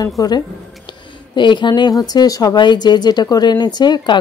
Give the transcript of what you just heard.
করে। তো এখানে হচ্ছে সবাই যে যেটা করে এনেছে।